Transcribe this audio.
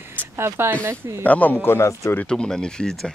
Hapana, si. Ama mko na story tu mnanificha.